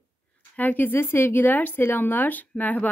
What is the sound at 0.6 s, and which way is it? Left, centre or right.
A woman's voice, left.